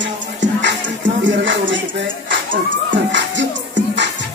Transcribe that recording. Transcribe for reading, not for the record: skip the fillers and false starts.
You got another one, Mr. Fat. You.